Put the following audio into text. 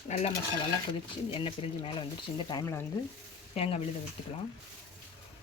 நல்லா மசாலாலாம் கொதிச்சு எண்ணெய் பிரிஞ்சு மேலே வந்துடுச்சு. இந்த டைமில் வந்து தேங்காய் விழுத விட்டுக்கலாம்.